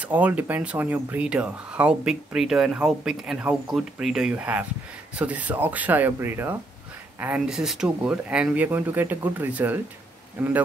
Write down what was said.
All depends on your breeder, how big breeder and how big and how good breeder you have. So this is Oxshire breeder, and this is too good, and we are going to get a good result. And the